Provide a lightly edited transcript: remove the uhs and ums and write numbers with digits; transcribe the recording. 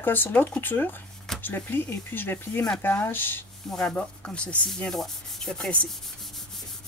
Colle sur l'autre couture, je le plie et puis je vais plier ma page, mon rabat, comme ceci, bien droit. Je vais presser.